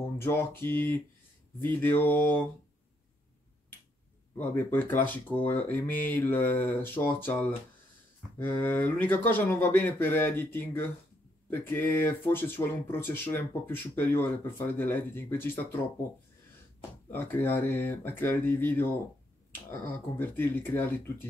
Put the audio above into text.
Giochi, video, vabbè, poi il classico email, social. L'unica cosa, non va bene per editing, perché forse ci vuole un processore un po' più superiore per fare dell'editing, perché ci sta troppo a creare dei video, a convertirli, crearli tutti.